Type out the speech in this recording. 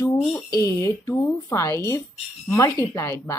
2825 multiplied by.